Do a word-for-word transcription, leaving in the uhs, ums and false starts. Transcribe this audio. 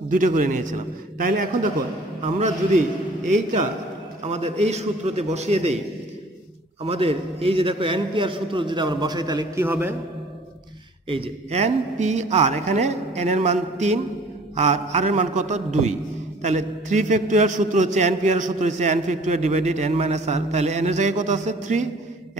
দুইটা করে নিয়েছিলাম। তাহলে এখন দেখো, আমরা যদি এইটা আমাদের এই সূত্রতে বসিয়ে দেই, আমাদের এই যে দেখো এনপিআর সূত্র যদি আমরা বসাই তাহলে কি হবে? এই যে N P R, এখানে এন এর মান তিন আর আর এর মান কত? দুই। তাহলে থ্রি ফ্যাক্টোরিয়াল সূত্র হচ্ছে, এনপিআর সূত্র হচ্ছে n factorial divided n minus r। তাহলে এন এর জায়গায় কত আছে? থ্রি।